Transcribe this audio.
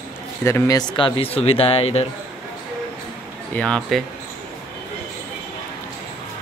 इधर मेस का भी सुविधा है इधर यहाँ पे।